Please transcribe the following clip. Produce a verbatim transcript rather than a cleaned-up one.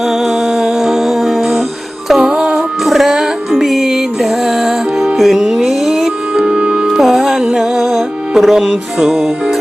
ขอพระบิดาหื้อนิพพานาบรมสุข